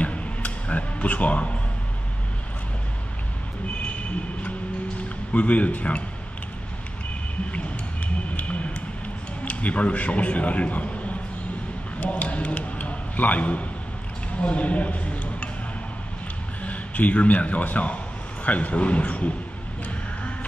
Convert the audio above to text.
哎，不错啊，微微的甜，里边有少许的这个辣油。这一根面条像筷子头这么粗。